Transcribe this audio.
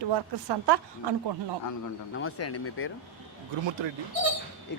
Workers అంతా అనుకుంటున్నాం. నమస్తే అండి, మీ పేరు? గురుమూర్తి రెడ్డి.